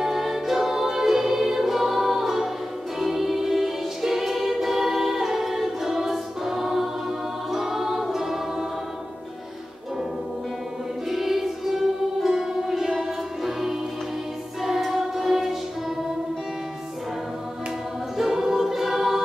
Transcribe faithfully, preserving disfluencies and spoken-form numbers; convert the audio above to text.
Доїла, нічки не доспала. Ой, візьму я кріселечко, сяду.